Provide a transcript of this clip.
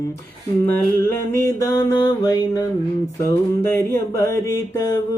నల్లని దానవైన సౌందర్య భరితవు.